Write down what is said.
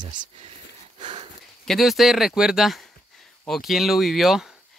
¿Quién de ustedes recuerda o quién lo vivió?